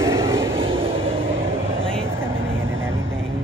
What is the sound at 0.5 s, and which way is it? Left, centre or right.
Train, right.